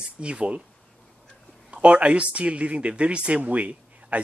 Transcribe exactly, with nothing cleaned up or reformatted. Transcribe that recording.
Evil? Or are you still living the very same way as